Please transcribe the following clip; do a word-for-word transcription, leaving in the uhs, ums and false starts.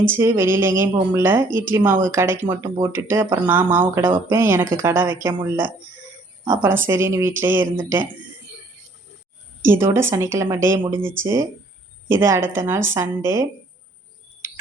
வெளியில் எங்கேயும் போக முடில. இட்லி மாவு கடைக்கு மட்டும் போட்டுட்டு அப்புறம் நான் மாவு கடை வைப்பேன், எனக்கு கடை வைக்க முடில. அப்புறம் சரின்னு வீட்டிலையே இருந்துட்டேன். இதோட சனிக்கிழமை டே முடிஞ்சிச்சு. இது அடுத்த நாள் சண்டே.